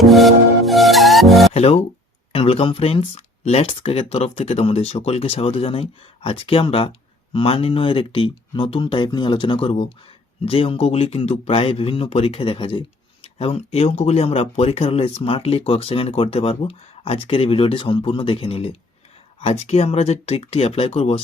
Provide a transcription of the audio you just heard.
Hello and welcome friends, let's ক্র্যাকের তরফ থেকে তোমাদের সকলকে স্বাগত জানাই। আজকে আমরা মান নির্ণয়ের একটি নতুন টাইপ নিয়ে আলোচনা করব, যে অঙ্কগুলি কিন্তু প্রায় বিভিন্ন পরীক্ষায় দেখা যায় এবং এই অঙ্কগুলি আমরা পরীক্ষার হলে স্মার্টলি কয়েক সেকেন্ড করতে পারবো আজকের এই ভিডিওটি সম্পূর্ণ দেখে নিলে। আজকে আমরা যে ট্রিকটি অ্যাপ্লাই করব।